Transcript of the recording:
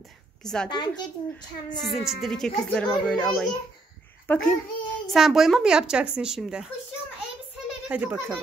Güzel değil mi? Bence de mükemmel. Sizin için dirike kızlarıma böyle alayım. Bakayım. Sen boyama mı yapacaksın şimdi? Kuşum elbiseleri Hadi bakalım.